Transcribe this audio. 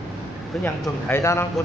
그냥 좀 달달한.